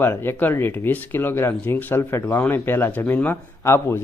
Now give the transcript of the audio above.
Acre દીઠ 20 kilogram ઝીંક sulphate વાવણી પહેલાં જમીનમાં આપવું.